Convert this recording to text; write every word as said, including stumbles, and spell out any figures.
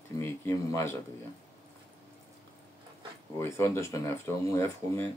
Τη μυϊκή μου μάζα, παιδιά. Βοηθώντας τον εαυτό μου, εύχομαι.